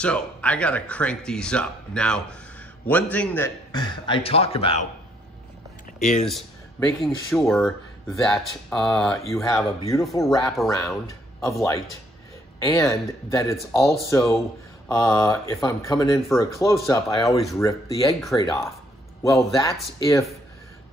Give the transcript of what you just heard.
So I gotta crank these up. Now, one thing that I talk about is making sure that you have a beautiful wraparound of light, and that it's also, if I'm coming in for a close-up, I always rip the egg crate off. Well, that's if